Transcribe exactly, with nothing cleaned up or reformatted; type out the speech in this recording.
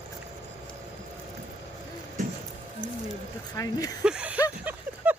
আমি খাইনি।